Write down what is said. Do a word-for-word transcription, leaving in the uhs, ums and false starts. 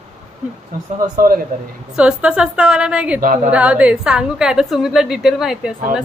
स्वस्त स्वस्त वाला घेतात रे एकदम. स्वस्त स्वस्त वाला नाही घेत तू. दहा- दहा राहू दे, सांगू काय आता, सुमितला डिटेल माहिती असेल ना.